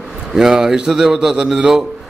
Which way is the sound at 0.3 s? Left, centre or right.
Centre.